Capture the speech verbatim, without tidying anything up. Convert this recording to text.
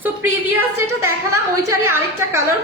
So previous যেটা দেখালাম, ওইটারই আরেকটা কালার।